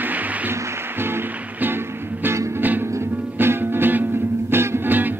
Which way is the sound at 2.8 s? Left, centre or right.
Right.